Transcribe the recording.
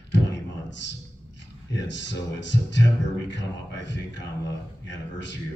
20 months. And so in September, we come up, I think, on the anniversary.